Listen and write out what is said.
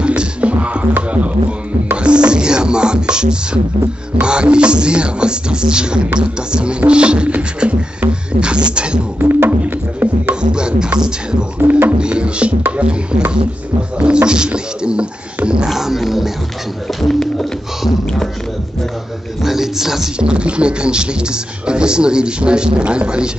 Was sehr Magisches. Mag ich sehr, was das schreibt, das Mensch. Castello. Hubert Castello. Nee, ich bin so schlecht im Namen merken. Weil jetzt mache ich mir kein schlechtes Gewissen, rede ich mir nicht ein, weil ich